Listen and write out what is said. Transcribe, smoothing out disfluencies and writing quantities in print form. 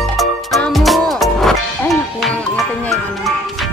Amo! Ay, naku, ngatin niya yung ano.